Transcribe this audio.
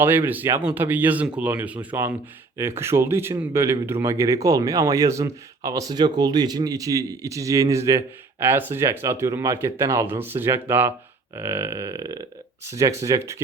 Sağlayabilirsiniz. Yani bunu tabii yazın kullanıyorsunuz. Şu an kış olduğu için böyle bir duruma gerek olmuyor ama yazın hava sıcak olduğu için içeceğiniz de eğer sıcaksa, atıyorum marketten aldığınız sıcak, daha sıcak sıcak.